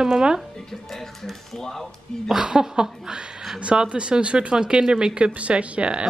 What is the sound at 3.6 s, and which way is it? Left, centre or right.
Speech, right.